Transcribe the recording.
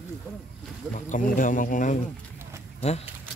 Makam ni amang nami. Hah?